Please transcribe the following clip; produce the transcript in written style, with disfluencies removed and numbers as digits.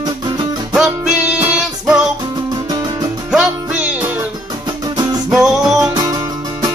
Up in smoke, up in smoke.